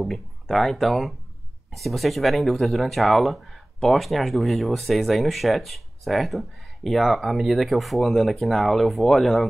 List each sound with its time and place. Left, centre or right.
0.0 s speech: centre